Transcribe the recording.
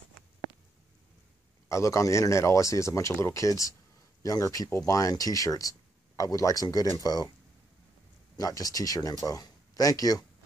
I look on the internet, all I see is a bunch of little kids, younger people buying t-shirts. I would like some good info, not just t-shirt info. Thank you.